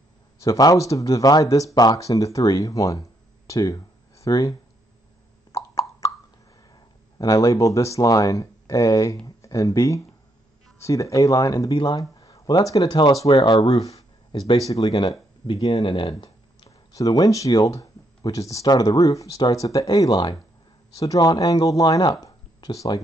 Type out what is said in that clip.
So if I was to divide this box into three, 1, 2, 3, and I labeled this line A and B, see the A line and the B line? Well, that's going to tell us where our roof is basically going to begin and end. So the windshield, which is the start of the roof, starts at the A line. So draw an angled line up, just like